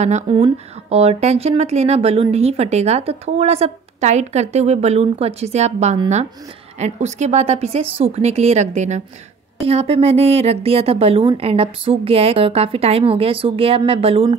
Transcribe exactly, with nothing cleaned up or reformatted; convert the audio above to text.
ऊन, और टेंशन मत लेना, बलून नहीं फटेगा। तो थोड़ा सा टाइट करते हुए बलून को अच्छे से आप बांधना एंड उसके बाद आप इसे सूखने के लिए रख देना। यहाँ पे मैंने रख दिया था बलून एंड अब सूख गया है, काफ़ी टाइम हो गया है, सूख गया। अब मैं बलून।